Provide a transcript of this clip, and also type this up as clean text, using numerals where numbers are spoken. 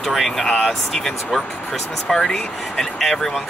During Steven's work Christmas party, and everyone